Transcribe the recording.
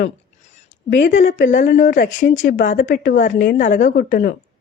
బీదల పిల్లలను రక్షించి బాధపెట్టు వారిని నలగగొట్టును.